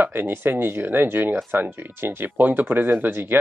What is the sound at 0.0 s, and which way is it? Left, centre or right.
Speech, right.